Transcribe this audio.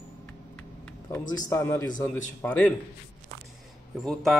Vamos estar analisando este aparelho. Eu vou estar